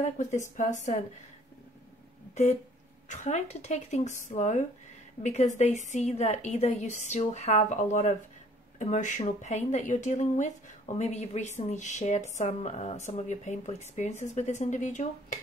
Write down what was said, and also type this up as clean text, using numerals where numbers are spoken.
Like with this person, they're trying to take things slow because they see that either you still have a lot of emotional pain that you're dealing with, or maybe you've recently shared some of your painful experiences with this individual.